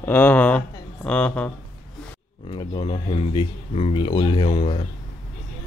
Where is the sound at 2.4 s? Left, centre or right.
Centre.